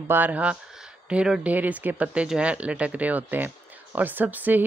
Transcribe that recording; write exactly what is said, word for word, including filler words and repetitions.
बारहा ढेरों ढेर इसके पत्ते जो है लटक रहे होते हैं। और सबसे ही।